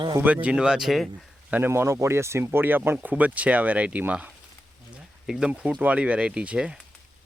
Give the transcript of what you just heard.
ખૂબ જ જીંડવા છે અને મોનોપોડિયા સિમ્પોડિયા પણ ખૂબ જ છે આ વેરાયટીમાં. એકદમ ફૂટવાળી વેરાયટી છે.